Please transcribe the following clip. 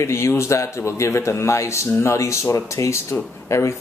To use that, it will give it a nice nutty sort of taste to everything.